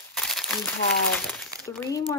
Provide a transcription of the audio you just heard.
We have three more.